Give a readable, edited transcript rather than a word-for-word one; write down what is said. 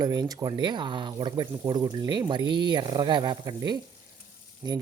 వేయించుకోండి ఆ ఉడకబెట్టిన కోడిగుడ్లని, మరీ ఎర్రగా వేపకండి. నేను.